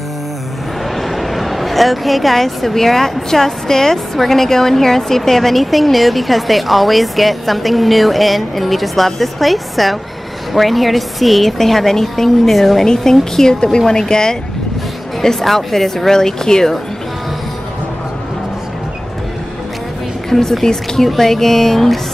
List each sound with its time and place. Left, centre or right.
0.9 s a woman's voice: centre
12.8 s speech: centre
15.4 s speech: centre
20.2 s speech: centre